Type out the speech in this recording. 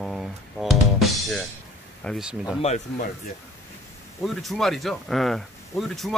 예. 알겠습니다. 암말, 순말, 예. 오늘이 주말이죠? 예. 오늘이 주말.